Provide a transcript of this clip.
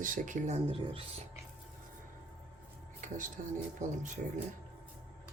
Şekillendiriyoruz. Birkaç tane yapalım şöyle.